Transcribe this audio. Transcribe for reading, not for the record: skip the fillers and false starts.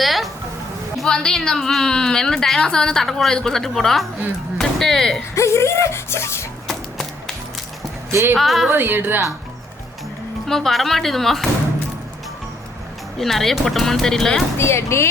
இப்போ வந்து இந்த என்ன டைனோசர் வந்து தட்ட போடும், இதுக்குள்ள தட்டு போடும். தட்டு. ஏய், போதும், எடுறா. அம்மா, வரமாட்டேதுமா. இது நிறைய போட்டோமான்னு தெரியல. அடி.